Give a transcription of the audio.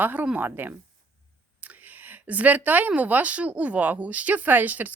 Громади. Звертаємо вашу увагу, що фельдшерськ.